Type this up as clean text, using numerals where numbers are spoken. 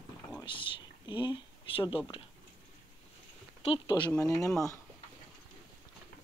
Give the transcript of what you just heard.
Ось. І все добре. Тут теж в мене нема.